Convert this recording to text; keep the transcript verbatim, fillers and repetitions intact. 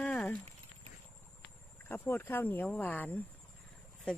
ข้าวโพดข้าวเหนียวหวาน